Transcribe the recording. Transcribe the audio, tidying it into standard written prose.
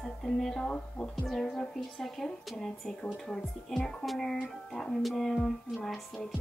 At the middle, hold it there for a few seconds. Then I'd say go towards the inner corner, put that one down, and lastly to